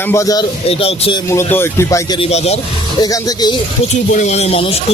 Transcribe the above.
বাজার এটা হচ্ছে মূলত একটি পাইকারি বাজার। এখান থেকেই প্রচুর পরিমাণে মানুষ।